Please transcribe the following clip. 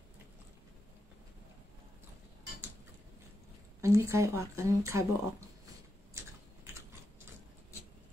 อันนี้ขายออก อันนี้ขายบ่ออก